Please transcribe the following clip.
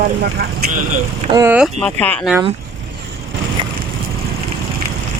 มาคะ เออ มาคะนำ